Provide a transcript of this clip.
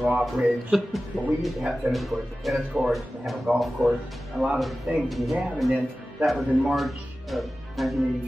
Drawbridge. But we used to have tennis courts, and have a golf course, a lot of things we have. And then that was in March of 1983.